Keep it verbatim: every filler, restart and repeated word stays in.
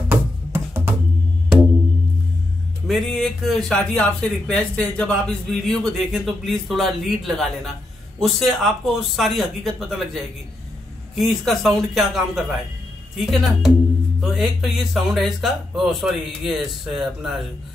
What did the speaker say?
मेरी एक शादी आपसे रिक्वेस्ट है, जब आप इस वीडियो को देखें तो प्लीज़ थोड़ा लीड लगा लेना, उससे आपको सारी हकीकत पता लग जाएगी कि इसका साउंड क्या काम कर रहा है, ठीक है ना। तो एक तो ये साउंड है इसका, ओ सॉरी, ये इस, अपना।